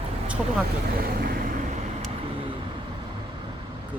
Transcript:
초등학교 때 그